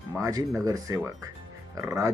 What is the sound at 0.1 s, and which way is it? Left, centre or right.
Speech, centre.